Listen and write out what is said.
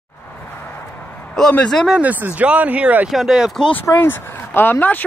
Hello, Ms. Inman. This is John here at Hyundai of Cool Springs. I'm not sure.